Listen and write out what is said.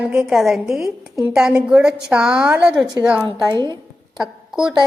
కదండి, తినటానికి కూడా చాలా రుచిగా ఉంటాయి. తక్కువ.